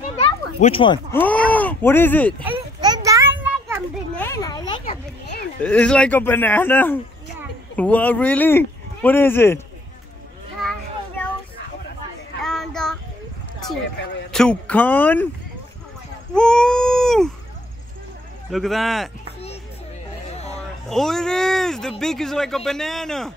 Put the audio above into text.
Which one? What is it? It's not like a banana. Like a banana. It's like a banana? Yeah. What, really? What is it? And toucan. Toucan? Woo! Look at that. Oh, it is! The beak is like a banana.